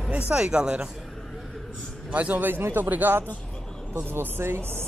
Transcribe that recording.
É isso aí, galera. Mais uma vez, muito obrigado a todos vocês.